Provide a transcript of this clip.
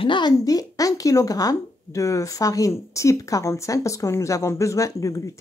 هنا عندي 1 kg de farine type 45 parce que nous avons besoin de gluten.